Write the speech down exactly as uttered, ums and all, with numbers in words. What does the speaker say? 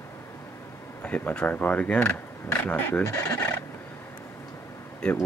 I hit my tripod again. That's not good. It